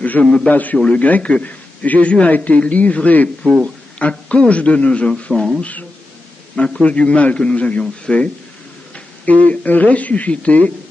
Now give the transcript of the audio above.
Je me base sur le grec. Jésus a été livré à cause de nos offenses, à cause du mal que nous avions fait, et ressuscité.